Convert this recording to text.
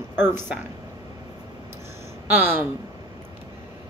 Earth sign.